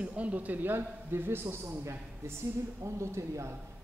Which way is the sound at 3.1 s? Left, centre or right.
Right.